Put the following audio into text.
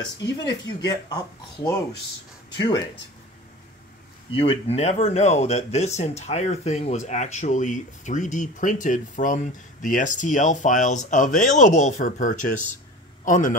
Even if you get up close to it, you would never know that this entire thing was actually 3D printed from the STL files available for purchase on the